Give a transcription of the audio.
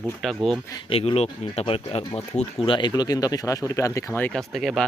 ভুট্টা, গম এগুলো, তারপর খুদ, কুড়া, এগুলো কিন্তু আপনি সরাসরি প্রান্তিক খামারের কাছ থেকে বা।